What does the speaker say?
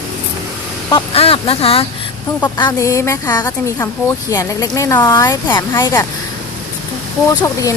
Pop-up นะคะพึ่ง pop-up นี้แม่ค้าก็จะมีคำพูดเขียนเล็กๆน้อยๆแถมให้กับ ผู้โชคดี